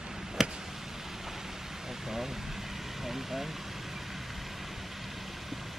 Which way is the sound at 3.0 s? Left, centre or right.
Centre.